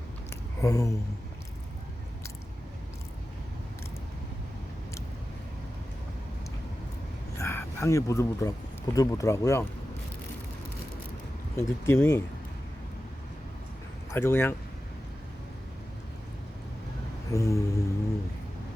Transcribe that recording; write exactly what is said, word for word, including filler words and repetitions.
음. 야, 빵이 부들부들, 부들부들하고요. 느낌이 아주 그냥, 음.